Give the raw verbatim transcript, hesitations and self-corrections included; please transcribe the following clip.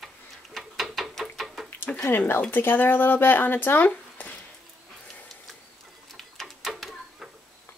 It'll kind of meld together a little bit on its own.